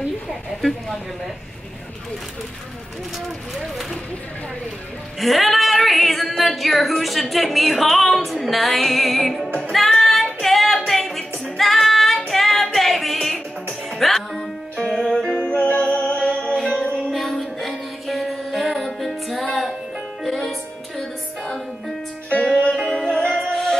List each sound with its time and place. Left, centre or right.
0.3 s a woman's voice: centre
5.2 s female singing: centre
9.7 s music: centre
15.5 s music: left; by 21.5 s centre
22.3 s music: left
22.8 s music: centre